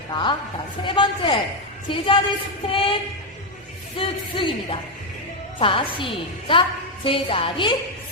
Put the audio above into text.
자, 세 번째, 제자리 스텝 쓱쓱입니다. 자, 시작. 제자리.